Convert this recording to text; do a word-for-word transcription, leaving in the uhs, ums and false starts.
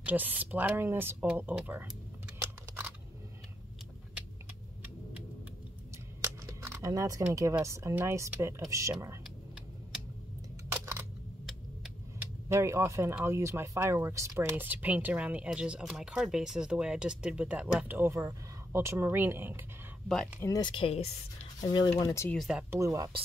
Just splattering this all over. And that's gonna give us a nice bit of shimmer. Very often I'll use my fireworks sprays to paint around the edges of my card bases the way I just did with that leftover ultramarine ink. But in this case, I really wanted to use that blue up.